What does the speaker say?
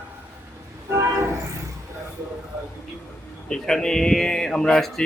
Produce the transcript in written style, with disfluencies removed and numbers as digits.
এখানে আমরা আসছি।